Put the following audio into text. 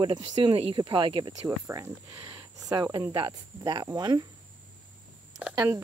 Would assume that you could probably give it to a friend. So, and that's that one. And